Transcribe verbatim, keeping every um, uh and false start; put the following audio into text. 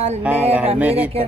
Ah, las almejas.